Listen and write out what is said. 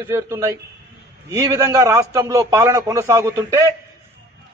చేరుతున్నాయి. ఈ విధంగా రాష్ట్రంలో పాలన కొనసాగుతుంటే.